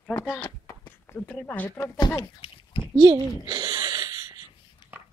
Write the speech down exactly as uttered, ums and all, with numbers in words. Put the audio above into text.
Pronta? Non tremare, pronta, vai. Yeah.